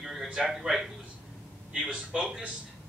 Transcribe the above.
You're exactly right. He was focused.